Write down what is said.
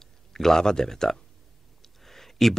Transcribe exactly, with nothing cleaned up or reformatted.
Glava deveta. I